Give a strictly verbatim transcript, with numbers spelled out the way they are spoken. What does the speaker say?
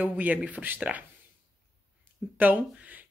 Eu ia me frustrar. Então,